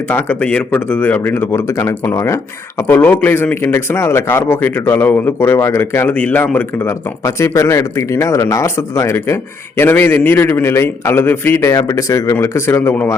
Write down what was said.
தாக்கத்தை ஏற்படுத்துது அப்படின்றத பொறுத்து கணக்கு பண்ணுவாங்க. அப்போ லோ கிளைசமிக் இண்டெக்ஸ்னால் அதில் கார்போஹைட்ரேட் அளவு வந்து குறைவாக இருக்குது அல்லது இல்லாமல் இருக்குன்றது அர்த்தம். பச்சை பயிரெலாம் எடுத்துக்கிட்டிங்கன்னா அதில் நார் சத்து தான் இருக்குது. எனவே இது நீரிழிவு நிலை அல்லது ஃப்ரீ டயாபெட்டிஸ் இருக்கிறவங்களுக்கு சிறந்த உணவாக.